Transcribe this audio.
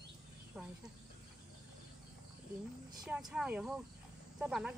甩一下，淋下菜以后，再把那个。